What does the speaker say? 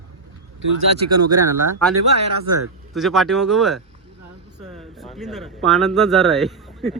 तू जा चिकन वगैरे आणायला. आले बाहेर असं तुझ्या पाठीमागं बघ. पाण्याचा जरा आहे.